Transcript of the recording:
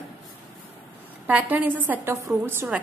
Pattern is a set of rules to